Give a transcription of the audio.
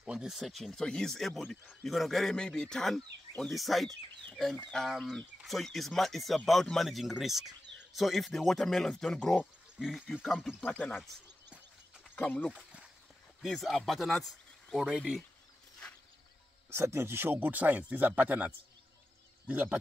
On this section. So he's able to, you're going to get maybe a ton on this side. And so it's about managing risk. So if the watermelons don't grow, you come to butternuts. Come look. These are butternuts already starting to show good signs. These are butternuts. These are.